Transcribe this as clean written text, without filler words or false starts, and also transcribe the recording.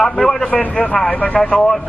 ไม่ว่าจะเป็นเครือข่ายประชาชน